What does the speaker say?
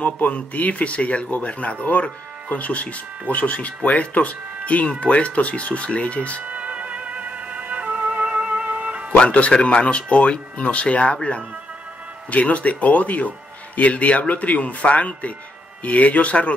Pontífice y al gobernador con sus impuestos y sus leyes. ¿Cuántos hermanos hoy no se hablan, llenos de odio, y el diablo triunfante, y ellos